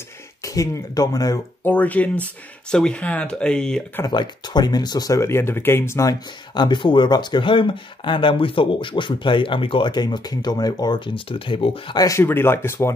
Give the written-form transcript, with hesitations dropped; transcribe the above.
Kingdomino Origins. So we had a kind of like 20 minutes or so at the end of a games night before we were about to go home, and we thought, what should we play? And we got a game of Kingdomino Origins to the table. I actually really like this one.